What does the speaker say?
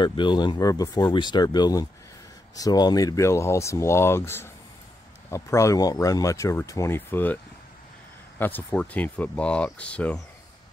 Building, or before we start building. So I'll need to be able to haul some logs. I probably won't run much over 20 foot. That's a 14-foot box, so.